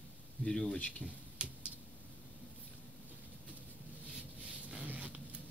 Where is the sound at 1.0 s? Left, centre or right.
Left.